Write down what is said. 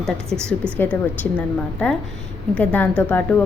36 రూపీస్కి అయితే వచ్చిందనమాట. ఇంకా దాంతోపాటు.